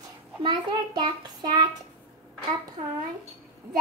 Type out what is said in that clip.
Mother Duck sat upon the